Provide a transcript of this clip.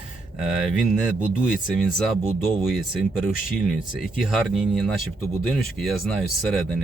Він не будується, він забудовується, він переущільнюється. І ті гарні, начебто, будиночки, я знаю зсередини.